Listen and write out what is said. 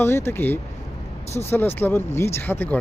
হয়ে থাকে রাসূল সাল্লাল্লাহু আলাইহি ওয়াসাল্লামের নিজ হাতে গড়া।